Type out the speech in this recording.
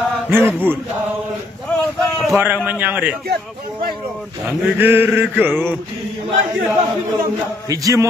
Ŋiŋ Bul. Aparak Manyaŋ Riɛl. Aŋgir ko. Kë cï mɔ.